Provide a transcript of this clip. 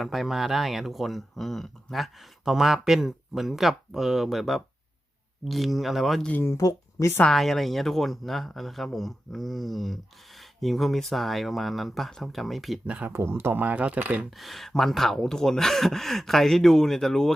กันไปมาได้ไงทุกคน นะ ต่อมาเป็นเหมือนกับเหมือนแบบ ยิงอะไรว่ายิงพวก missile อะไรอย่างเงี้ยทุกคนนะครับผม ยิงพวก missile ประมาณนั้นปะถ้าจำไม่ผิดนะครับผมต่อมาก็จะเป็นมันเผาทุกคน ใครที่ดูเนี่ยจะรู้ว่า